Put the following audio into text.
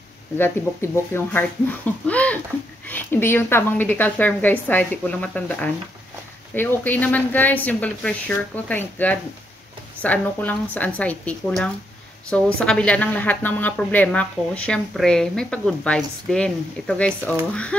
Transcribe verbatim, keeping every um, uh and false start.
Nagatibok-tibok yung heart mo. Hindi yung tamang medical term, guys, ha? Hindi ko lang matandaan. Kaya okay naman, guys, yung blood pressure ko, thank God. Sa ano ko lang, sa anxiety ko lang. So, sa kabila ng lahat ng mga problema ko, syempre, may pa-good vibes din. Ito, guys, oh.